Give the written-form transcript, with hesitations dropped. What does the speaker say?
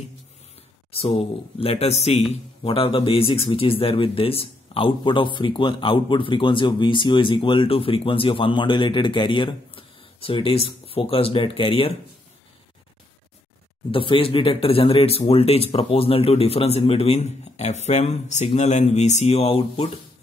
So let us see what are the basics which is there with this. Output frequency of VCO is equal to frequency of unmodulated carrier. So it is focused at carrier. The phase detector generates voltage proportional to difference in between FM signal and VCO output.